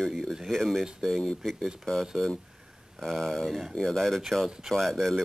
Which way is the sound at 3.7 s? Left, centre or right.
Centre.